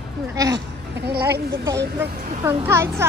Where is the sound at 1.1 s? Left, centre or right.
Right.